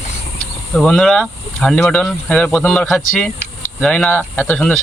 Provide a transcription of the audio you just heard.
তো বন্ধুরা, হান্ডি মাটন এবার প্রথমবার খাচ্ছি, জানি না এত সুন্দর।